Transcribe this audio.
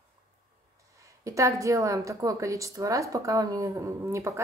И так делаем такое количество раз, пока вам не покажется.